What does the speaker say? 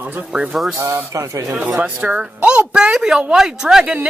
Reverse I'm trying to trade him for Buster. Oh, baby, a white dragon.